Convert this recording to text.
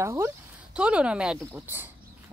አሁን ቶሎ ነው የሚያድጉት።